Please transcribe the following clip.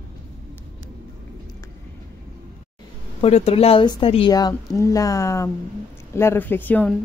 Por otro lado estaría la reflexión.